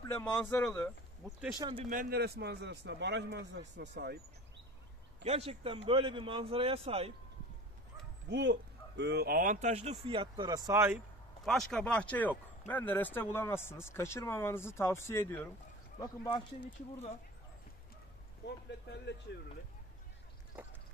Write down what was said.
Komple manzaralı, muhteşem bir Menderes manzarasına, baraj manzarasına sahip. Gerçekten böyle bir manzaraya sahip, bu avantajlı fiyatlara sahip başka bahçe yok. Menderes'te bulamazsınız. Kaçırmamanızı tavsiye ediyorum. Bakın bahçenin içi burada. Komple telle çevrili.